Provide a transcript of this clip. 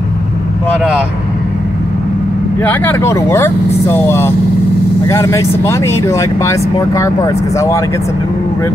But yeah, I gotta go to work, so I gotta make some money to like buy some more car parts because I want to get some new rim.